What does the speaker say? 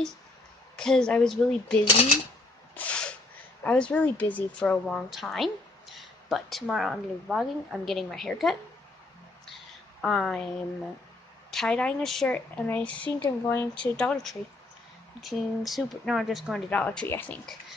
Because I was really busy. I was really busy for a long time. But tomorrow I'm going to be vlogging. I'm getting my hair cut. I'm tie-dyeing a shirt, and I think I'm going to Dollar Tree. King Super. No, I'm just going to Dollar Tree, I think.